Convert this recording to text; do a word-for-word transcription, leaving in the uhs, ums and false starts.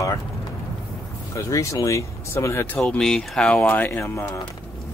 Because recently someone had told me how I am uh,